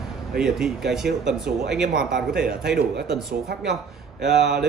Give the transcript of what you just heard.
Hiển thị cái chế độ tần số, anh em hoàn toàn có thể là thay đổi các tần số khác nhau. Nếu